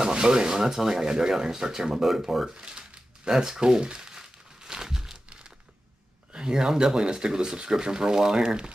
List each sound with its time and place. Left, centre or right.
0.0 s speech: right
4.6 s crumpling: centre
6.3 s speech: right